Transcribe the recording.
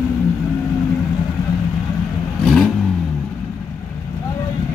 (no speech)